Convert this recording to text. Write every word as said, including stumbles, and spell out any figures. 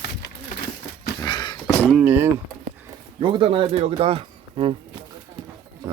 자, 준님 여기다 놔야 돼, 여기다. 응.